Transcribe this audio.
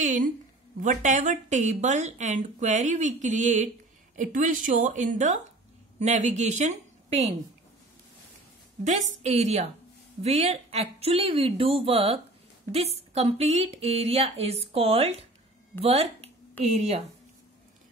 Whatever table and query we create, it will show in the navigation pane. This area where actually we do work, this complete area is called work area.